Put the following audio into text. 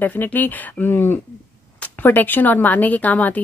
Definitely protection और मारने के काम आती।